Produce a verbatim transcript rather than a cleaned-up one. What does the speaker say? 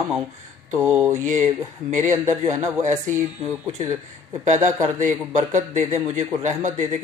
आऊँ तो ये मेरे अंदर जो है ना वो ऐसी कुछ पैदा कर दे, कोई बरकत दे दे मुझे, कोई रहमत दे दे।